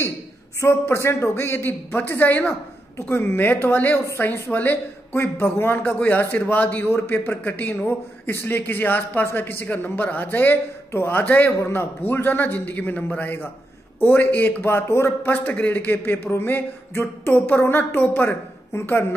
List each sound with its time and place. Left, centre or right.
0.6 s a man's voice: left
4.3 s a man's voice: left
15.3 s a man's voice: left
18.7 s a man's voice: left